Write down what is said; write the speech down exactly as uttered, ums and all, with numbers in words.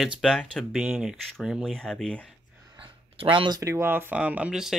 It's back to being extremely heavy. To round this video off, um, I'm just saying.